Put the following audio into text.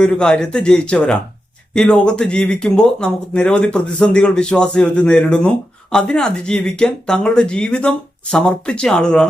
ഒരു കാര്യത്തെ ജയിച്ചവരാണ്. ഈ ലോകത്ത് ജീവിക്കുമ്പോൾ നമുക്ക് നിരവധി പ്രതിസന്ധികൾ വിശ്വാസ ജീവിതത്തിൽ നേരിടുന്നു. അതിനെ അതിജീവിക്കാൻ തങ്ങളുടെ ജീവിതം സമർപ്പിച്ച ആളുകളാണ്.